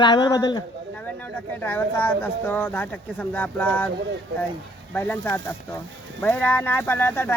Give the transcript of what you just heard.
Driver बद्दल? 99% ड्रायव्हरचा हात असतो, 10% समजा आपला बैलांचा हात असतो. बैल नाही पडला तर.